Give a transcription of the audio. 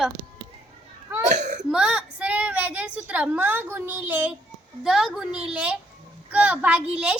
म सरळ व्याजाचे सूत्र म गुणिले द गुणिले क भागिले.